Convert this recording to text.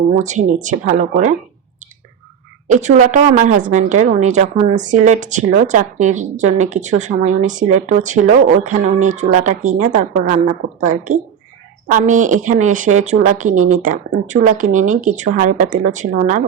মুছে নিচ্ছে ভালো করে। এই চুলাটাও আমার হাজব্যান্ডের। উনি যখন সিলেট ছিল চাকরির জন্য কিছু সময় উনি সিলেটও ছিল, ওইখানে উনি চুলাটা কিনে তারপর রান্না করতো আর কি। আমি এখানে এসে চুলা কিনে নিতাম, চুলা কিনে নিই, কিছু হাঁড়ি পাতিলও ছিল ওনার।